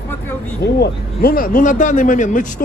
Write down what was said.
Смотрел видео. Вот. Ну, на данный момент мы что?